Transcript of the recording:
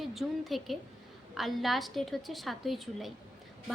June থেকে আর last date হচ্ছে 7ই জুলাই।